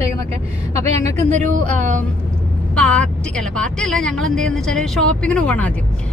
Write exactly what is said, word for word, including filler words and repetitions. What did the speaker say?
എന്നൊക്കെ. അപ്പൊ ഞങ്ങൾക്ക് ഇന്നൊരു പാർട്ടി അല്ല, പാർട്ടി അല്ല, ഞങ്ങൾ എന്ത് ചെയ്യുന്ന വെച്ചാൽ ഷോപ്പിങ്ങിന് പോകണം ആദ്യം.